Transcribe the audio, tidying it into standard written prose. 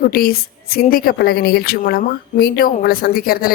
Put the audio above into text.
குட்டீஸ், சிந்திக்க பழகு நிகழ்ச்சி மூலமாக மீண்டும் உங்களை சந்திக்கிறதுல.